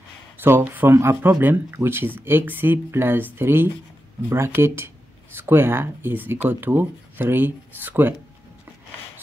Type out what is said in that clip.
So from a problem, which is x plus 3 bracket square is equal to 3 square.